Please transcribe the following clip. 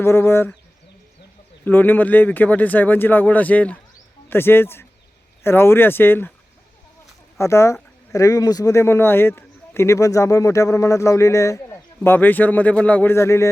बरोबर लोणीमधले विखे पाटील साहेबांची लागवड असेल, तसेच राहुरी असेल. आता रवी मुसमुदे म्हणून आहेत, तिने पण जांभळ मोठ्या प्रमाणात लावलेले आहे. बाभळेश्वरमध्ये पण लागवड झालेली आहे.